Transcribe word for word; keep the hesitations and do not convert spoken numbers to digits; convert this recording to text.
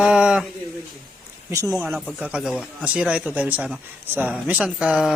Mismong ano pagkakagawa. Nasira ito dahil sa ano, sa minsan ka.